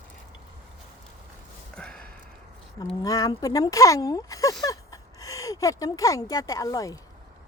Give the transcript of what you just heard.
งามๆเป็นน้ำแข็ง เห็ดน้ำแข็งจ้ะแต่อร่อย